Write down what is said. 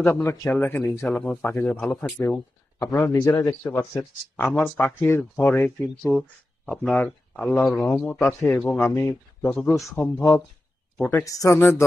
আপনারা খেয়াল রাখেন, ইনশাআল্লাহ আপনার পাখিদের ভালো থাকবে। এবং আপনারা নিজেরাই দেখতে পাচ্ছেন আমার পাখির ঘরে কিন্তু আপনার আল্লাহর রহমত আছে এবং আমি যতদূর সম্ভব প্রোটেকশনের।